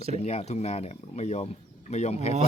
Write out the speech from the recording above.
เป็นหญ้าทุ่งนาเนี่ยไม่ยอมแพ้ไฟ